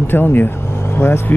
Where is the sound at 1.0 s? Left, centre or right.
Left.